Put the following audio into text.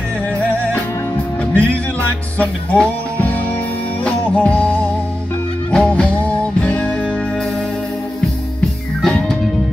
I'm easy like Sunday morning.